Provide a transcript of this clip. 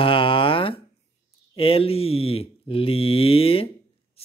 L, I, li.